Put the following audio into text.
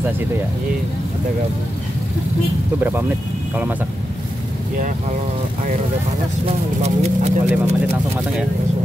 Situ ya? Iya, kita gabung. Itu berapa menit kalau masak? Ya kalau air udah panas mah 5 menit ada. Oh, 5 menit langsung matang ya? Langsung.